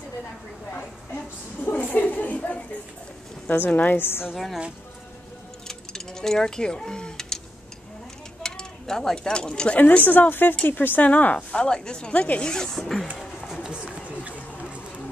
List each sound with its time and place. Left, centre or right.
0.7 s a sound: left
3.4 s speech: left
4.0 s a woman's voice: left
5.7 s a sound: centre
8.4 s speech: centre
9.8 s speech: left
11.1 s speech: left
11.5 s speech: centre
13.5 s run: centre